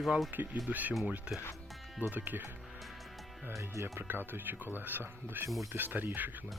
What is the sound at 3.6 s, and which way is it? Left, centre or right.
Speech, right.